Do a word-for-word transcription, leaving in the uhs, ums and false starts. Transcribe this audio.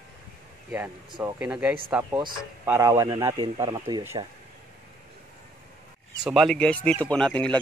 Yan. So okay na guys. Tapos paarawan na natin para matuyo siya. So bali guys, dito po natin nilagay.